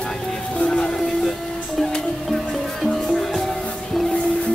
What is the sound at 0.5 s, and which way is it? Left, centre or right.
Music, left.